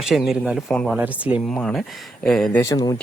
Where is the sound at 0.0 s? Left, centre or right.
Centre.